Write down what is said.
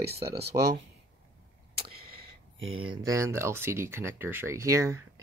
Place that as well. And then the LCD connectors right here.